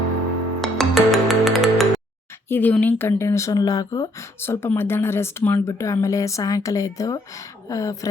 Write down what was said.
ಇದು evening continuation vlog. ಸ್ವಲ್ಪ ಮಧ್ಯಾಹ್ನ ರೆಸ್ಟ್ ಮಾಡಿಬಿಟ್ಟು ಆಮೇಲೆ ಸಾಯಂಕಾಲ ಎದ್ದು.